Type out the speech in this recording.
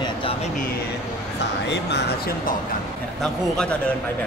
เนี่ยจะไม่มีสายมาเชื่อมต่อกันเนี่ยทั้งคู่ก็จะเดินไปแบบ